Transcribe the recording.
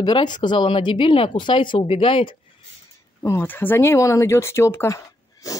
Забирать, сказала, она дебильная, кусается, убегает. Вот. За ней вон он идет, Степка.